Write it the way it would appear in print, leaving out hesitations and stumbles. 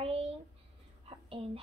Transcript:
In.